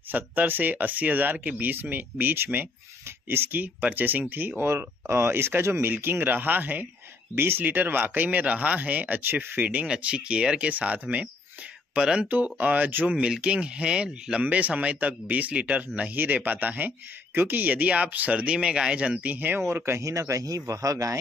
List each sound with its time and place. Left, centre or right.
0.1 s speech: right
19.7 s speech: right